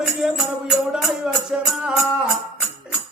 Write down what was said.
మనకు ఎవడాయి వచ్చనా.